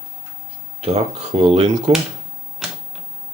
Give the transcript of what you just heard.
Так, хвилинку.